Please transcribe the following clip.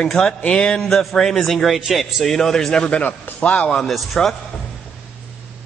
Cut, and the frame is in great shape, so you know there's never been a plow on this truck.